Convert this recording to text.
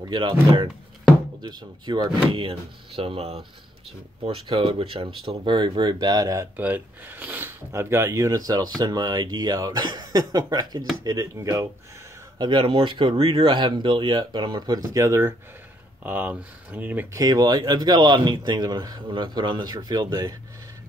We'll get out there and we'll do some QRP and some Morse code, which I'm still very, very bad at, but I've got units that'll send my ID out where I can just hit it and go. I've got a Morse code reader I haven't built yet, but I'm going to put it together. I need to make cable. I've got a lot of neat things I'm gonna put on this for field day.